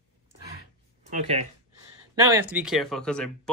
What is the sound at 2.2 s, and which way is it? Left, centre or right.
Speech, centre.